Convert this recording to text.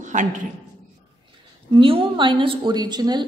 100. New minus original.